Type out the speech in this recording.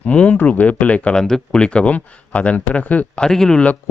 3 வேப்பிலை கலந்து குளிக்கவும். அதன் பிறகு அருகிலுள்ள